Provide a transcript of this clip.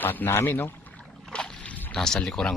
Pat namin, no? Nasa likuran.